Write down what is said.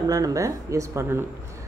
நம்ம யூஸ் பண்ணணும்.